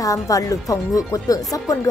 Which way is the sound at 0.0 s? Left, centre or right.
Left.